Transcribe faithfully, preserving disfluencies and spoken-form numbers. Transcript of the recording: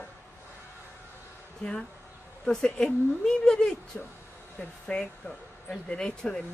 ¿Ya? Entonces, es mi derecho. Perfecto. El derecho del